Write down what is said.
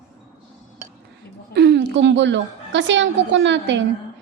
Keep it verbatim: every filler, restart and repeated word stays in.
Kumbulok. Kasi ang kuko natin,